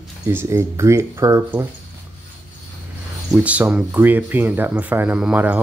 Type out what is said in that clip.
Is a great purple with some gray paint that I find at my mother's.